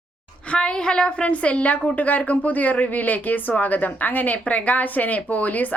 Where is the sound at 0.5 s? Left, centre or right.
Left.